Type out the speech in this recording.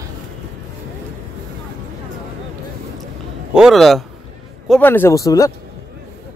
অ' দাদা, ক'ৰ পৰা আনিছে বস্তুবিলাক?